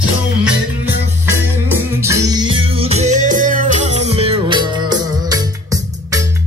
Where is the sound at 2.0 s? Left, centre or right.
Centre.